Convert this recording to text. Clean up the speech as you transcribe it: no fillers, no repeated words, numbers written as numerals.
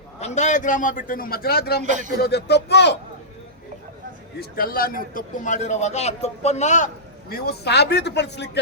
ಕಂದಾಯ ಗ್ರಾಮ ಬಿಟ್ಟು ನೀವು ಮಜರಾ ಗ್ರಾಮದಲ್ಲಿ ಇಟ್ಟಿರೋದೇ ತಪ್ಪು. ಇಷ್ಟೆಲ್ಲ ನೀವು ತಪ್ಪು ಮಾಡಿರುವಾಗ ಆ ತಪ್ಪನ್ನ ನೀವು ಸಾಬೀತುಪಡಿಸ್ಲಿಕ್ಕೆ.